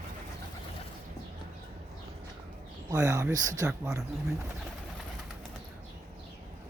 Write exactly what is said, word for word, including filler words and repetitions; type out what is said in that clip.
Bayağı bir sıcak var bugün.